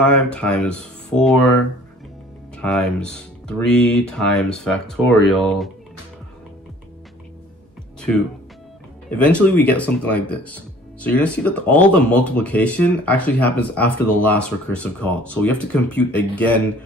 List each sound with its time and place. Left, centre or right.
0.0 s speech: centre
2.5 s speech: centre
9.1 s speech: centre